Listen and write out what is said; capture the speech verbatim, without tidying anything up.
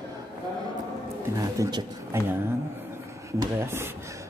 Tingnan natin, check. Ayan. Yung ref.